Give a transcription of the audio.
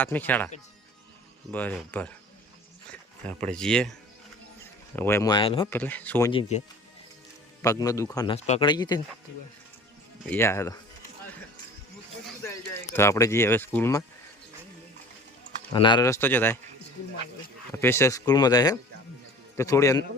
પ્રાથમિક શાળા, બરોબર. તો આપણે જઈએ હવે. હું આવેલો હો પેલે સોંજી ત્યાં પગનો દુખાવો, નસ પકડાઈ ગઈ હતી ને એ આવ્યો. તો આપણે જઈએ હવે સ્કૂલમાં. અને આરો રસ્તો જો થાય સ્પેશિયલ સ્કૂલમાં જાય છે તો થોડી.